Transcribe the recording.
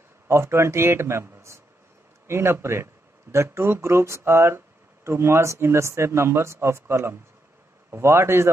of 28 members. In a parade, the two groups are to march in the same numbers of columns. What is the